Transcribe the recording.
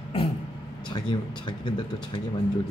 자기 근데 또 자기 만족이.